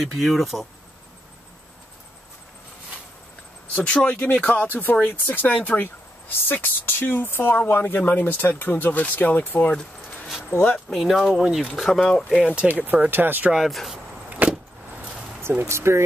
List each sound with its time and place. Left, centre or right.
0.2 s speech: centre
3.7 s speech: centre
10.9 s speech: centre
11.7 s speech: centre
12.4 s speech: centre
12.8 s speech: right
13.7 s speech: centre
13.9 s vehicle: right
15.6 s speech: right